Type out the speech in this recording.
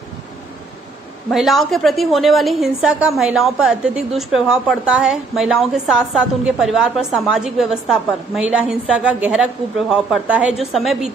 महिलाओं के प्रति होने वाली हिंसा का महिलाओं पर अत्यधिक दुष्प्रभाव पड़ता है। महिलाओं के साथ साथ उनके परिवार पर, सामाजिक व्यवस्था पर महिला हिंसा का गहरा कुप्रभाव पड़ता है, जो समय बीतने।